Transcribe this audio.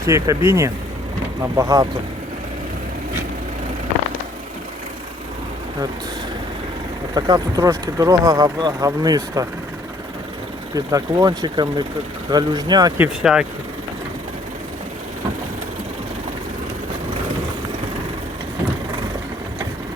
Цій кабіні набагато. От така тут трошки дорога гавниста. Під наклончиками, калюжняки всякі.